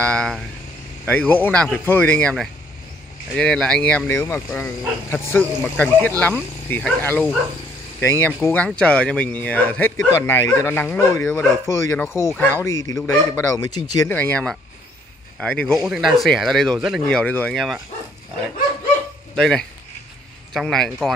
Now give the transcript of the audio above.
Đấy, gỗ đang phải phơi đây anh em này. Đấy, nên là anh em nếu mà thật sự mà cần thiết lắm thì hãy alo. Thì anh em cố gắng chờ cho mình hết cái tuần này thì cho nó nắng nôi thì bắt đầu phơi cho nó khô kháo đi, thì lúc đấy thì bắt đầu mới chinh chiến được anh em ạ. Đấy, thì gỗ thì đang xẻ ra đây rồi, rất là nhiều đây rồi anh em ạ. Đấy. Đây này, trong này cũng còn.